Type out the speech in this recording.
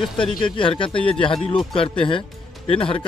इस तरीके की हरकतें ये जिहादी लोग करते हैं, इन हरकत।